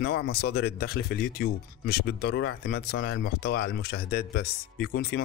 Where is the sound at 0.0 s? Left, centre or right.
Left.